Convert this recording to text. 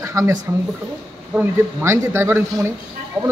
Hamya samung bwkhago borokni je mind je divert wng thangmani obono.